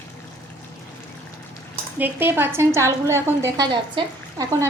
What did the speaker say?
দেখতেই পাচ্ছেন চালগুলো এখন দেখা যাচ্ছে। এখন।